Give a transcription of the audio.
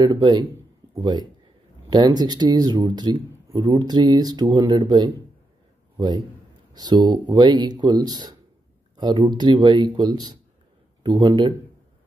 By y. Tan 60 is root 3, root 3 is 200 by y. So y equals root 3 y equals 200.